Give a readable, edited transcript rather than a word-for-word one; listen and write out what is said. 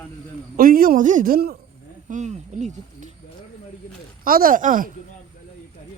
അയ്യോ മതി ഇത്. അല്ല ഇത് അതെ ആ.